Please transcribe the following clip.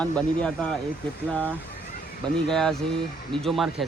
બની રહ્યા હતા એ કેટલા બની ગયા છે. બીજો માર.